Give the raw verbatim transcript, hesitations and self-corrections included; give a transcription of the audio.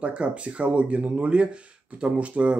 Психология на нуле, потому что